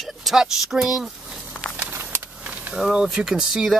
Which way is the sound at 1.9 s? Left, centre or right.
Right.